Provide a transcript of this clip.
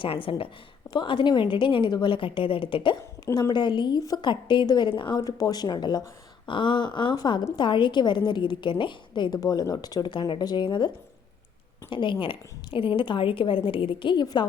Chance ഉണ്ട്. അപ്പോൾ അതിന് വേണ്ടിയിട്ട് ഞാൻ ഇതുപോലെ കട്ട് ചെയ്തെടുത്തിട്ട് നമ്മുടെ ലീഫ് കട്ട് ചെയ്ത് വരുന്ന ആ ഒരു പോർഷൻ ഉണ്ടല്ലോ, ആ ഭാഗം താഴേക്ക് വരുന്ന രീതിക്ക് തന്നെ ഇതുപോലെ ഒന്ന് ഒട്ടിച്ചു കൊടുക്കാണ് കേട്ടോ ചെയ്യുന്നത്. ഇതിങ്ങനെ താഴേക്ക് വരുന്ന രീതിക്ക് ഈ ഫ്ലവർ.